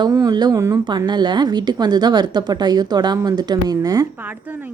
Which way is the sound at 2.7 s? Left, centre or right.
Right.